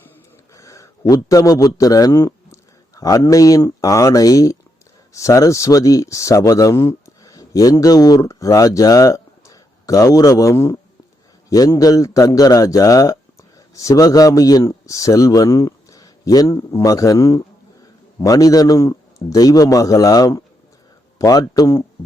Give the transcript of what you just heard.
உத்தமபுத்திரன், அன்னையின் ஆணை, சரஸ்வதி சபதம், எங்க ஊர் ராஜா, கௌரவம், எங்கள் தங்கராஜா, சிவகாமியின் செல்வன், என் மகன், மனிதனும் தெய்வமாகலாம், பாட்டும்.